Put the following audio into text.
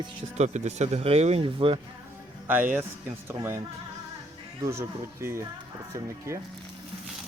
150 гривень в АЕС Інструмент. Дуже круті працівники.